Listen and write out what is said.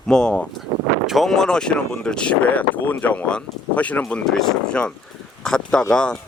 뭐 정원 하시는 분들, 집에 좋은 정원 하시는 분들 있으면 갖다가.